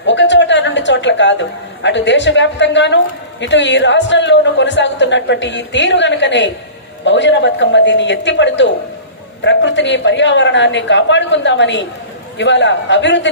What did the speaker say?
ఒక చోట రెండు చోట్ల కాదు, అటు దేశవ్యాప్తంగాను ఇటు ఈ రాష్ట్రంలోనూ కొనసాగుతున్నటువంటి ఈ తీరు గనుకనే బహుజన బతుకమ్మ దీన్ని ఎత్తిపడుతూ ప్రకృతిని పర్యావరణాన్ని కాపాడుకుందామని ఇవాళ అభివృద్ధి.